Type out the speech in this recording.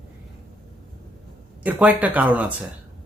এর কয়েকটা কারণ আছে।